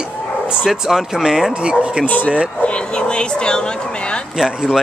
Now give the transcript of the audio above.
Sits on command. He can sit. And he lays down on command. Yeah, he lays.